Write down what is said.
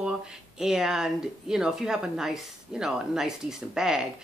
And you know, if you have a nice, you know, a nice decent bag,